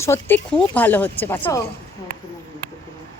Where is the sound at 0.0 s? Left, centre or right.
Centre.